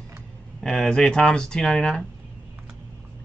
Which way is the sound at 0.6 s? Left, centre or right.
Centre.